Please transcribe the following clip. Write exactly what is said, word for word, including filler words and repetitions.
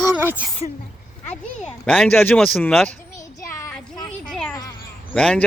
Acısından. Acıyın. Bence acımasınlar. Acımayacağız. Acımayacağız. Bence.